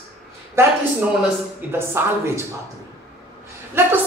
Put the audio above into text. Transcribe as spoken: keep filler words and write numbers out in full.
That is known as the salvage pathway. Let us